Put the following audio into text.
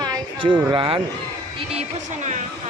ชื่อร้าน ดีๆโภชนาค่ะ